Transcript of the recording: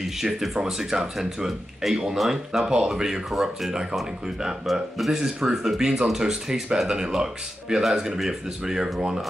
Shifted from a 6 out of 10 to an 8 or 9. That part of the video corrupted, I can't include that, but this is proof that beans on toast tastes better than it looks. But yeah, that is going to be it for this video, everyone.